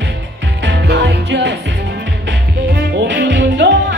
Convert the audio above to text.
I just want you to know.